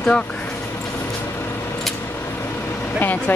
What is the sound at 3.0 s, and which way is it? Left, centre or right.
Speech, left.